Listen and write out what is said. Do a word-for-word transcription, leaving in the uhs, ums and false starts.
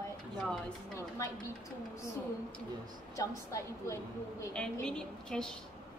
Yeah, it's not. It might be too soon to Yes. jumpstart into a new way of And we need payment. Cash.